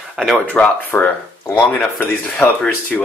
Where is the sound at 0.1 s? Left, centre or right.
Centre.